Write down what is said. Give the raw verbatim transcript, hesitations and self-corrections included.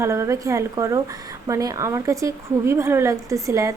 ভালোভাবে খেয়াল করো, মানে আমার কাছে খুবই ভালো লাগতেছিল।